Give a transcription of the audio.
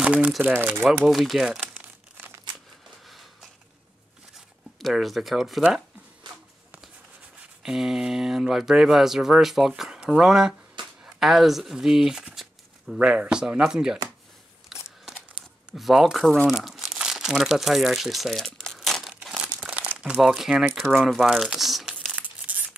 Doing today? What will we get? There's the code for that. And Vibrava as reverse, Volcarona as the rare. So nothing good. Volcarona. I wonder if that's how you actually say it. Volcanic coronavirus.